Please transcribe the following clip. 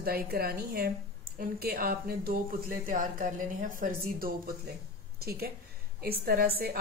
जुदाई करानी है उनके आपने दो पुतले तैयार कर लेने हैं, फर्जी दो पुतले, ठीक है। इस तरह से।